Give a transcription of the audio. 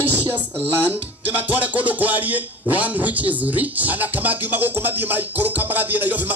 Spacious land, Ndĩmatware kũndũ kwariĩ. One which is rich. Anake mangiuma gũkũ mathiĩ maikũrũka magathiĩ Nairobi.